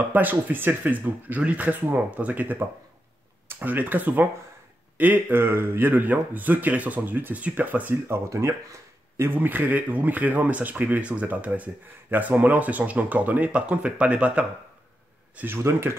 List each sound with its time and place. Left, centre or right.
0.1 s speech: right
8.3 s speech: right; by 14.4 s centre
15.3 s speech: right